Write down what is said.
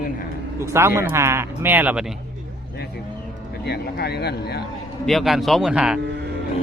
15,000 ลูกสาว15,000แม่ล่ะบัดนี้ แม่คือก็แยกราคาเดียวกันเนี่ย เดียวกัน25,000